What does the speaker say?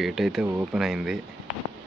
Gate అయితే open అయింది.